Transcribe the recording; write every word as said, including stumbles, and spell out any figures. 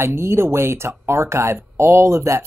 I need a way to archive all of that.